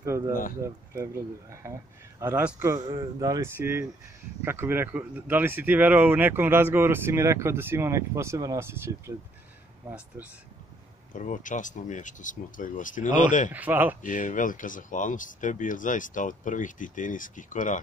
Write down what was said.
To da prebrode. Aha. A Rastko, da li si, kako bi rekao, da li si ti verovao u nekom razgovoru si mi rekao da si imao neki poseban osjećaj pred Masters? Prvo, časno mi je što smo tvoji gosti, Nenade. Hvala. Je velika zahvalnost tebi, jer zaista od prvih ti teniskih koraka.